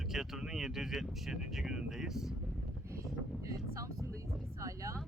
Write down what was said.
Türkiye turunun 777. günündeyiz. Evet, Samsun'dayız biz hala.